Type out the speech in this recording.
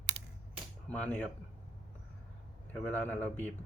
ประมาณนี้ครับ เดี๋ยวเวลานั้นเราบีบ